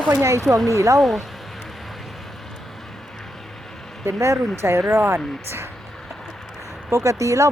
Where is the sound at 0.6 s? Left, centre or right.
Centre.